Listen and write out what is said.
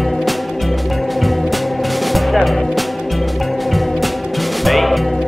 7, 8.